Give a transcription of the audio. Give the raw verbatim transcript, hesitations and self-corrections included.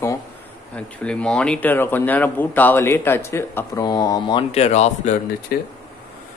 Actually monitor கொஞ்ச நேரம் boot ஆக லேட் ஆச்சு. அப்புறம் மானிட்டர் ஆஃபில் இருந்துச்சு.